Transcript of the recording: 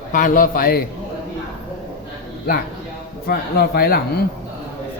ผ่านหลอดไฟ หลัง